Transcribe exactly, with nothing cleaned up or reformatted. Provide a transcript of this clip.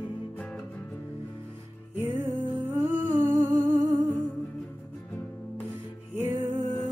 You, you.